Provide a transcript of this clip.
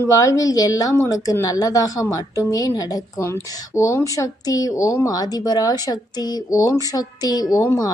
வாழ்வில் எல்லாம் உனக்கு நல்லதாக மட்டுமே நடக்கும். ஓம் சக்தி, ஓம் ஆதிபரா சக்தி, ஓம் சக்தி, ஓம்.